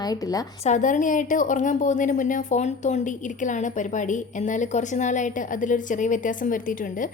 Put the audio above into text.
ആയിട്ടില്ല. സാധാരണയായിട്ട് ഉറങ്ങാൻ പോകുന്നതിന് മുന്നേ ഫോൺ തോണ്ടി ഇരിക്കലാണ് പരിപാടി. എന്നാൽ കുറച്ച് നാളായിട്ട് അതിലൊരു ചെറിയ വ്യത്യാസം വരുത്തിയിട്ടുണ്ട്.